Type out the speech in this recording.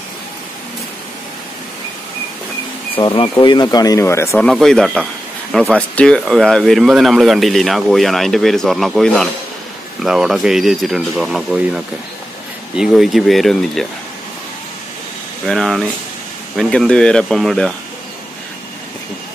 സ്വർണ്ണക്കോഴി എന്നൊക്കെയാണ് ഇതിന് പറയാം. സ്വർണ്ണക്കോഴി ഇതാട്ടാ. നമ്മൾ ഫസ്റ്റ് വരുമ്പോൾ തന്നെ നമ്മൾ കണ്ടില്ലേ, ആ കോഴിയാണ്, അതിന്റെ പേര് സ്വർണ്ണക്കോഴി എന്നാണ്. എന്താ അവിടെ എഴുതി വെച്ചിട്ടുണ്ട് സ്വർണ്ണക്കോഴി എന്നൊക്കെ. ഈ കോഴിക്ക് പേരൊന്നുമില്ല. ഇവനാണ്, ഇവനിക്ക് എന്ത് പേരപ്പം നമ്മളിടുക?